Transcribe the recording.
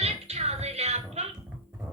Tuvalet kağıdıyla yaptım.